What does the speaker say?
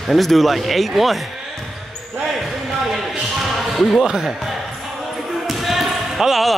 And this dude like 8-1. We won. Hold on, hold on.